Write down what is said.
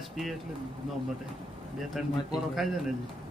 પીએ એટલે ન મટે. 2-3 દી પોરો ખાઈ જાય ને હજી.